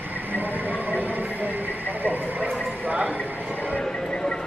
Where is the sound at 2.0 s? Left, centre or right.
Right.